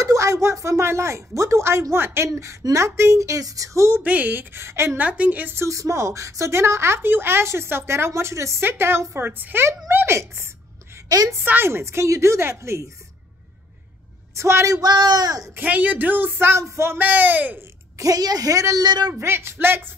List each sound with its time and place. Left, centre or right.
0.0 s speech: right
4.0 s speech: right
4.9 s speech: right
5.7 s a woman's voice: right
8.5 s a woman's voice: right
14.3 s speech: right
14.8 s speech: right
15.6 s speech: right
17.0 s speech: right
17.9 s a woman's voice: right
19.1 s speech: right